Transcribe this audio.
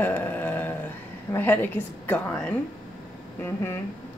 My headache is gone.